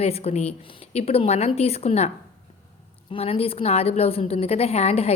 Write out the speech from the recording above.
వేసుకుని ఇప్పుడు మనం తీసుకున్న ఆది బ్లౌజ్ ఉంటుంది కదా, హ్యాండ్.